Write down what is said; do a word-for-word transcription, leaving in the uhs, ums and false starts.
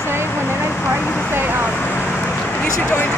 Say when they make party, you can say, um, you should join.